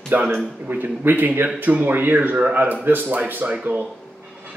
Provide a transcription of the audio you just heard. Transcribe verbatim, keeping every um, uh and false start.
Done, and we can, we can get two more years or out of this life cycle.